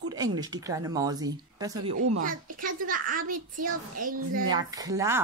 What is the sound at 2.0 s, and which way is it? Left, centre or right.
Speech, right.